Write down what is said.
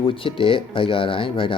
ကိုချစ်တဲ့ biker တိုင်း rider